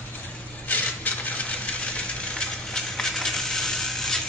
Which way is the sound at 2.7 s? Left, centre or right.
Centre.